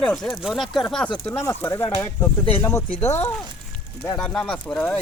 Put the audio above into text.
উঠছে দোন এক করে পাঁচ ওয়াক্ত নামাজ পড়ে বেড়া, এক ওয়াক্ত দেই না মসজিদ বেড়া নামাজ পড়ে।